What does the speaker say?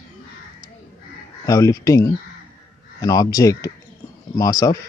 I am lifting an object mass of